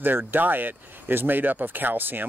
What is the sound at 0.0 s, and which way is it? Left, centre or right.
Speech, right.